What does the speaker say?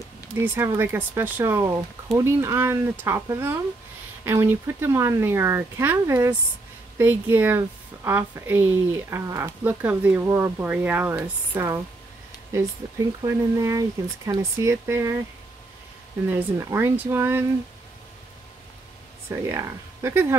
These have like a special coating on the top of them, and when you put them on your canvas, they give off a look of the Aurora Borealis. So there's the pink one in there. You can kind of see it there. And there's an orange one. So yeah, look at how